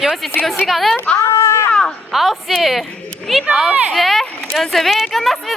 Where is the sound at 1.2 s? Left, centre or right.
Left.